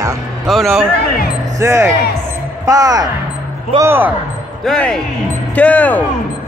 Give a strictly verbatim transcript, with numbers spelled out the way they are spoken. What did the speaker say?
Oh no. Six, five, four, three, two.